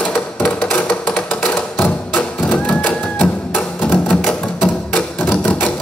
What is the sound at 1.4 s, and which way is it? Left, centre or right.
Music, left.